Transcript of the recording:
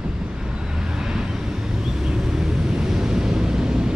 (no speech)